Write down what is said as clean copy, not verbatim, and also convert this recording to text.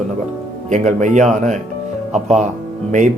சொன்னவர். எங்கள் மெய்யான அப்பா.